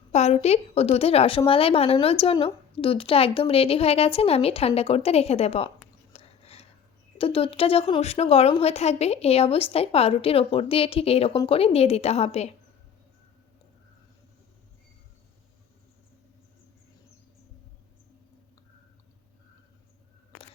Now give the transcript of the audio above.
পাউরুটির ও দুধের রসমালাই বানানোর জন্য দুধটা একদম রেডি হয়ে গেছে, নামিয়ে ঠান্ডা করতে রেখে দেব। তো দুধটা যখন উষ্ণ গরম হয়ে থাকবে এই অবস্থায় পাউরুটির ওপর দিয়ে ঠিক এইরকম করে দিয়ে দিতে হবে।